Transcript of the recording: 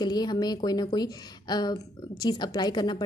लिए हमें कोई ना कोई चीज़ अप्लाई करना।